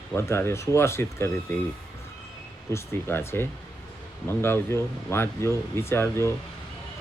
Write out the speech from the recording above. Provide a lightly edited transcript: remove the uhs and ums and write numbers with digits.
વધારે સુવાસિત કરે તેવી પુસ્તિકા છે. મંગાવજો, વાંચજો, વિચારજો.